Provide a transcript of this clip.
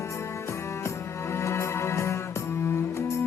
(no speech)